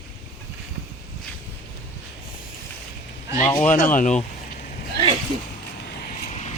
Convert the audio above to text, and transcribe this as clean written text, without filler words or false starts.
Makakuha ng ano.